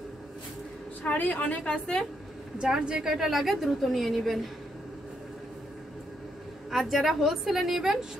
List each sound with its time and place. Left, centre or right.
1.0 s a woman's voice: left; by 2.0 s centre
2.6 s a woman's voice: centre
6.7 s a woman's voice: centre